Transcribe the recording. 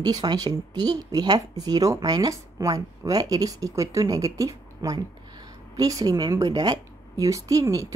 This function t, we have 0 minus 1, where it is equal to negative 1. Please remember that you still need to